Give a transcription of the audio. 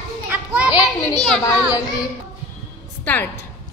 1 minute ৰ'বা, start.